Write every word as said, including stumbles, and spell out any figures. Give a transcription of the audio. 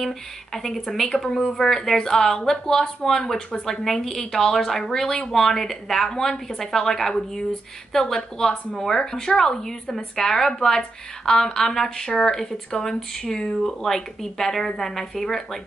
I think it's a makeup remover. There's a lip gloss one, which was like ninety-eight dollars. I really wanted that one because I felt like I would use the lip gloss more. I'm sure I'll use the mascara, but um, I'm not sure if it's going to like be better than my favorite like